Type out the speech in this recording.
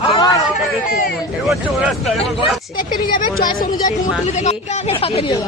হাসিটা দেখে মনটা যেন কেমন হয়ে উঠেছে। দেখতে নিয়ে যাবে, চয়েস অনুযায়ী মনে হচ্ছে মাকে কুমোরটুলি থেকে আগে সাথে যে নিয়ে যাবে।